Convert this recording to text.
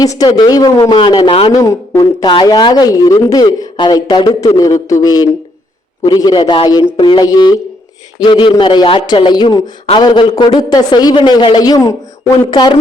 இஷ்ட தெய்வமுமான நானும் உன் தாயாக இருந்து அதை தடுத்து நிறுத்துவேன். புரிகிறதா என் பிள்ளையே? எதிர்மறை ஆற்றலையும் அவர்கள் கொடுத்த செய்வினைகளையும் உன் கர்ம.